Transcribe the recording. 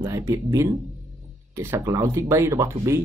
ឯពាក្យ been កិរិយាសព្ទកន្លោនទី3របស់ to be។